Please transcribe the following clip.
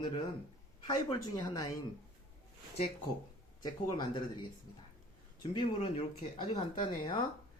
오늘은 하이볼 중에 하나인 잭콕을 만들어 드리겠습니다. 준비물은 이렇게 아주 간단해요.